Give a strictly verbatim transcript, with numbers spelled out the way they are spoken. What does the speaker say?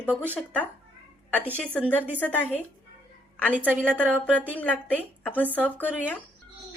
बघू शकता, अतिशय सुंदर दिसत आहे आणि चवीला तर अप्रतिम लागते. आपण सर्व करूया.